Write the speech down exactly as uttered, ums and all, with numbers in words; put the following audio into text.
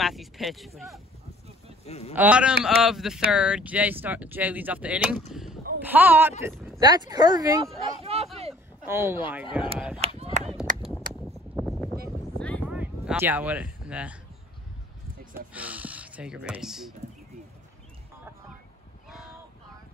Matthews pitch. Bottom of the third, Jay start. Jay leads off the inning. Popped. That's curving. Oh my god. Yeah, what that? Except for Take your base.